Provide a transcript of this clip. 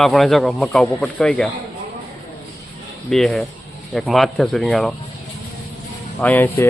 આપણે જો મકાઉ પોપટ કઈ ગયા બે હે, એક માથે સુરિયાણો અહીંયા છે.